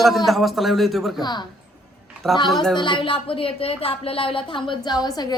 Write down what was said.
रात्री 10 वाजता लाईव्ह येतोय बरं का. तर आपल्याला 10 वाजता लाईव्हला आपण येतोय, तर आपल्या लाईव्हला थांबत जावं सगळे.